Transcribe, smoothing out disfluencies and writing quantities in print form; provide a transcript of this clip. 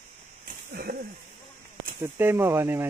त्यो त्यही म भने।